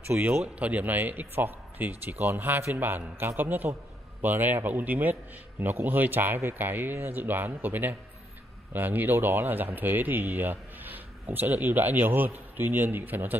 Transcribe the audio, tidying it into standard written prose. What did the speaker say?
Chủ yếu ấy, thời điểm này Xforce thì chỉ còn hai phiên bản cao cấp nhất thôi, Pre và Ultimate. Nó cũng hơi trái với cái dự đoán của bên em, là nghĩ đâu đó là giảm thuế thì cũng sẽ được ưu đãi nhiều hơn. Tuy nhiên thì phải nói thật.